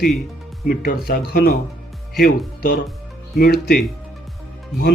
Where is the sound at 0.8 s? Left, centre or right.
Left.